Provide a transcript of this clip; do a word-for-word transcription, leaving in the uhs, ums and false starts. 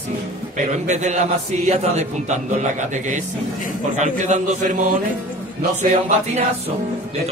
Pero en vez de la masía está despuntando en la catequesis, porque al que dando sermones no sea un batinazo de.